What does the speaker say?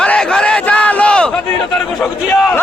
ঘরে ঘরে জালো। স্বাধীনতার ঘোষক জিয়া।